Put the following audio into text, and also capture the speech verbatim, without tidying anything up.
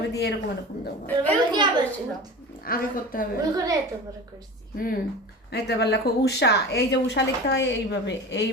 দিয়ে এরকম এরকম দেবো। আগে করতে হবে। করে এত বড় করছি। হুম, এই তো এবার লেখো উষা। এই যে উষা লিখতে হয় এইভাবে, এই।